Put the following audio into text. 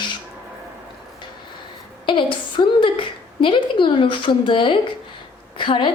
Evet, fındık. Nerede görülür fındık?